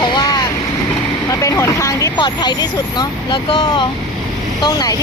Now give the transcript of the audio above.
ราะว่า มันเป็นหนทางที่ปลอดภัยที่สุดเนาะแล้วก็ ตรงไหน